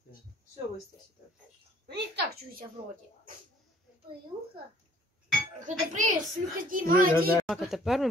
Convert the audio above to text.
Все, вистачить. Ну не так чуйся вроде. Плюха. Когда приедешь, шлюха Дима. Так, а тепер ми